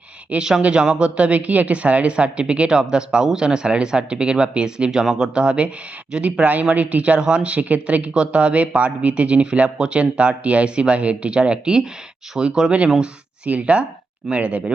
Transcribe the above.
এর সঙ্গে জমা করতে হবে কি? একটি salary certificate of the spouse, মানে স্যালারি সার্টিফিকেট বা পে স্লিপ জমা করতে হবে। যদি প্রাইমারি টিচার হন, সেক্ষেত্রে কী করতে হবে? পার্ট বিতে যিনি ফিল আপ করছেন তার টিআইসি বা হেড টিচার একটি সই করবেন এবং সিলটা মেরে দেবেন।